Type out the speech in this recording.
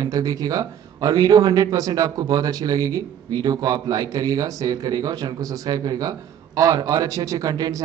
तक देखिएगा और वीडियो 100% आपको बहुत अच्छी लगेगी। वीडियो को आप लाइक करिएगा, शेयर करिएगा और चैनल को सब्सक्राइब करिएगा और अच्छे अच्छे कंटेंट्स।